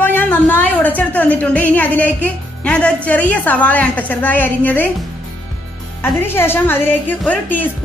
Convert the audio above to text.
അപ്പോൾ ഞാൻ നന്നായി ഉടച്ചെടുത്ത് വന്നിട്ടുണ്ട്. ഇനി അതിലേക്ക് ഞാനിതൊരു ചെറിയ സവാളയാണ് കേട്ടോ ചെറുതായി അരിഞ്ഞത്. അതിനുശേഷം അതിലേക്ക് ഒരു ടീസ്പൂൺ